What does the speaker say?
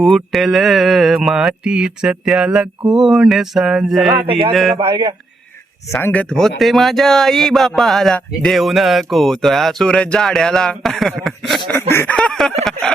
उठल मातीच त्याला कोण सांजविल. बाहेर घ्या. सांगत होते माझ्या आई बापाला, देऊ नको त्या सूरज जाड्याला.